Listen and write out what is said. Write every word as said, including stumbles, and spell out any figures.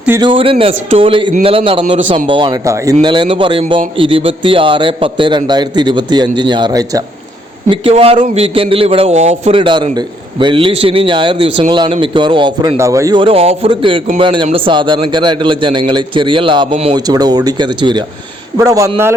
തിരൂര് നെസ്റ്റോല് ഇന്നലെ നടന്നൊരു സംഭവമാണ് കേട്ടോ. ഇന്നലെ എന്ന് പറയുമ്പോൾ ഇരുപത്തി ആറ് പത്ത് രണ്ടായിരത്തി ഇരുപത്തി അഞ്ച് ഞായറാഴ്ച. മിക്കവാറും വീക്കെൻഡിൽ ഇവിടെ ഓഫർ ഇടാറുണ്ട്. വെള്ളി, ശനി, ഞായർ ദിവസങ്ങളിലാണ് മിക്കവാറും ഓഫർ ഉണ്ടാവുക. ഈ ഒരു ഓഫർ കേൾക്കുമ്പോഴാണ് നമ്മൾ സാധാരണക്കാരായിട്ടുള്ള ജനങ്ങൾ ചെറിയ ലാഭം മോഹിച്ച് ഇവിടെ ഓടിക്കതച്ച് വരിക. ഇവിടെ വന്നാൽ.